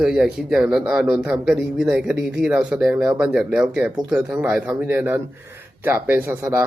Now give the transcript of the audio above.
ธออย่าคิดอย่างนั้น อานนท์ ธรรมก็ดี วินัยก็ดี ที่เราแสดงแล้วบัญญัติแล้วแก่พวกเธอทั้งหลาย ธรรมวินัยนั้น จะเป็นศาสดา